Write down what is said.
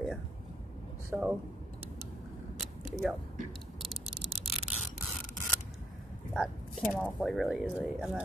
So, here you go. That came off like really easily, and then